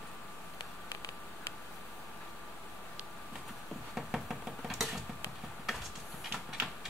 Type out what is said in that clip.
(no speech)